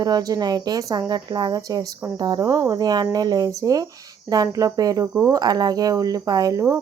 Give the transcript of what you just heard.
రోజు నైటే సంగట్లాగా చేసుకుంటారు. ఉదయాన్నే లేచి దాంట్లో పెరుగు అలాగే ఉల్లిపాయలు.